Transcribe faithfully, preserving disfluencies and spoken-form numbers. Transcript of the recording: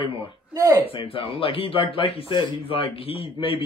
More. Yeah. At the same time, like he like like he said, he's like he may be.